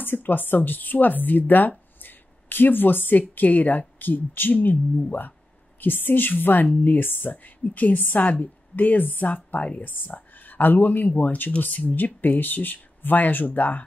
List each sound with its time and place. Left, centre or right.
0.0 s speech: left